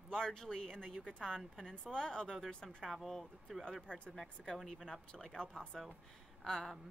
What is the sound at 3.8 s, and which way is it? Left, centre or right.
Speech, left.